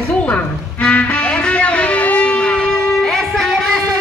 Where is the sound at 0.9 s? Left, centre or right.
Left; by 3.5 s centre.